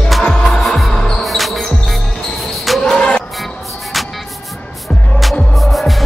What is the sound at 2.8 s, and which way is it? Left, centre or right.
Basketball bounce, centre.